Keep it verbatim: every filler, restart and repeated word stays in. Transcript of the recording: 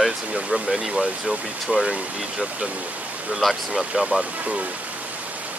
Days in your room anyways. You'll be touring Egypt and relaxing up here by the pool.